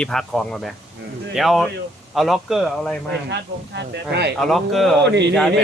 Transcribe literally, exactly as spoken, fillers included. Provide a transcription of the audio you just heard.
ที่พักของมาไหมเดี๋ยวเอาเอาล็อกเกอร์เอาอะไรมา ชาติวงชาติแบ ใช่ เอาล็อกเกอร์ โอ้นี่นี่